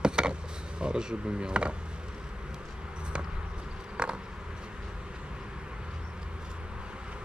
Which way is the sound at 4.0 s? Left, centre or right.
Right.